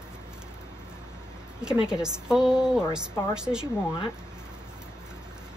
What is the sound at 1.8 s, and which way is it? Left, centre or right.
A woman's voice, centre.